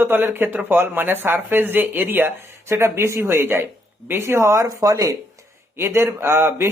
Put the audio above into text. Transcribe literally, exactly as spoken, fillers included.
তলের ক্ষেত্রফল মানে সারফেস যে এরিয়া সেটা বেশি হয়ে যায়। বেশি হওয়ার ফলে এদের।